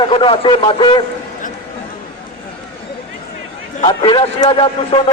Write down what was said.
এখনো আছে মাঠে। আর 83,200।